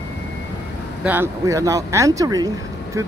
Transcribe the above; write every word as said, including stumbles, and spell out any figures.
Then we are now entering to